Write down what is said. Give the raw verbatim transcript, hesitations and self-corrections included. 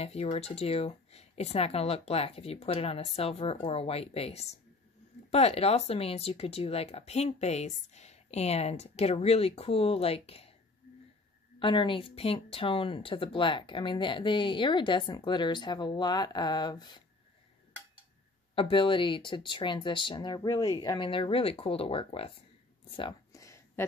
If you were to do, it's not gonna look black if you put it on a silver or a white base. But it also means you could do like a pink base and get a really cool like underneath pink tone to the black. I mean, the, the iridescent glitters have a lot of ability to transition. They're really, I mean, they're really cool to work with. So.